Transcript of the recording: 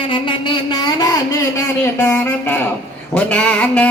நன்னே நானே நானே நானே.